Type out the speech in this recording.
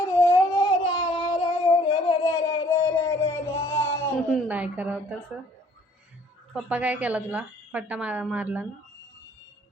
नाही करावं तसं. पप्पा काय केला तुला? फट्टा मारला ना?